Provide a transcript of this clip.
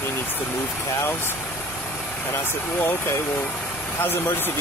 He needs to move cows. And I said, well, okay, well, how's the emergency